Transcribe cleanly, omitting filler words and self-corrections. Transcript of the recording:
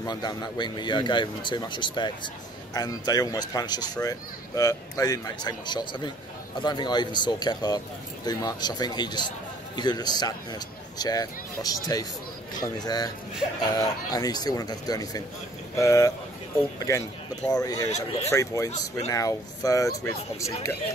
Run down that wing, we gave them too much respect, and they almost punished us for it. But they didn't take much shots. I don't think I even saw Kepa do much. I think he could have just sat in a chair, brushed his teeth, comb his hair, and he still wouldn't have to do anything. Again, the priority here is that we've got 3 points. We're now third with obviously.